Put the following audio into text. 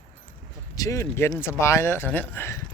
สดชื่นเย็นสบายแล้วแถวเนี้ย